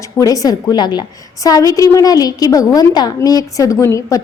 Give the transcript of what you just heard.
पुढे सरकू लागला. सावित्री म्हणाली की भगवंता, मी एक सद्गुणी.